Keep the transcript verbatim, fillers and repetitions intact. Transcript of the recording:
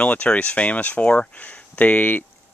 Military's famous for. They